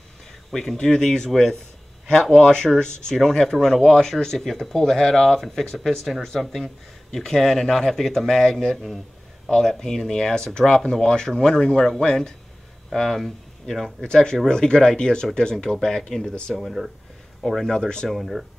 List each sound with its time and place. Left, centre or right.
0.5 s speech: centre
2.3 s speech: centre
14.0 s speech: centre
16.5 s speech: centre
17.7 s speech: centre
18.1 s speech: centre